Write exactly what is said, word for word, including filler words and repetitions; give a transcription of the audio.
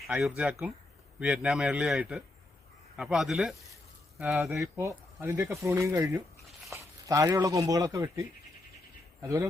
ആയുർജാക്കും Vietnam ഏർലിയായിട്ട്. അപ്പോൾ അതിൽ ഇപ്പോൾ അതിന്റെയൊക്കെ പ്രൂണിങ് കഴിഞ്ഞു. താഴെയുള്ള കൊമ്പുകളൊക്കെ വെട്ടി. അതുപോലെ.